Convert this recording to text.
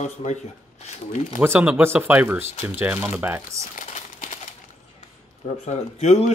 Supposed to make you shriek. What's the flavors, Jim Jam, on the backs? They're upside down. Ghoulish.